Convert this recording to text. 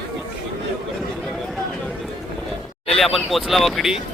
Finally आपण पोचला वकडी.